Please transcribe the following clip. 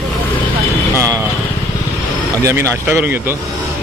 हां, आधी आम्ही नाश्ता करून घेतो.